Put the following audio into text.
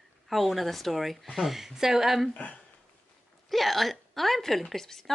Whole another story. So, yeah, I am feeling Christmas.